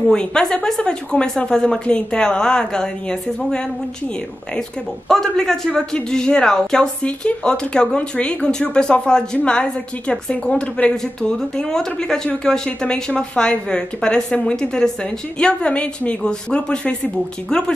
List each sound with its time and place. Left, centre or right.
0.1 s a woman's voice: centre